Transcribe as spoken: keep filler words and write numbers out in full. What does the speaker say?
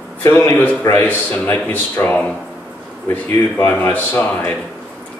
Fill me with grace and make me strong, with you by my side.